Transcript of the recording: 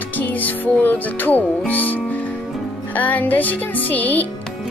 Keys for the tools, and as you can see,